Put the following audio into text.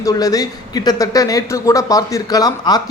உள்ளது. கிட்டத்தட்ட நேற்று கூட பார்த்திருக்கலாம்.